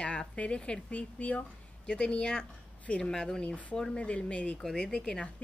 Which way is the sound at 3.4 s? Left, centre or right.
Left.